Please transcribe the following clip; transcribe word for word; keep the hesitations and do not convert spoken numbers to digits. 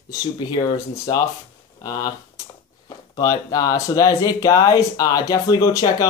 the superheroes and stuff. Uh, but, uh, so that is it, guys. Uh, definitely go check out.